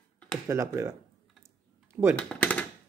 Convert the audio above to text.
Esta es la prueba. Bueno.